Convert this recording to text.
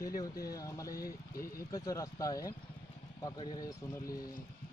केले होते आम्हाला. हे एकच रस्ता आहे पाकळी सोनर्ली.